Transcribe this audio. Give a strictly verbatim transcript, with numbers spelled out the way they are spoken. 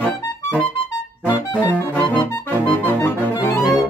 (no speech)